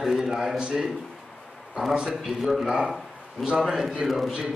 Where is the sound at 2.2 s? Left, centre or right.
Centre.